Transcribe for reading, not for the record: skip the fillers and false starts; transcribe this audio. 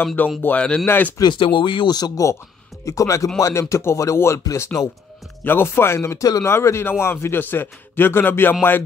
Down, boy. And the nice place them where we used to go. It come like a man them take over the whole place now. You go find them. I tell you now already in a one video say they're gonna be a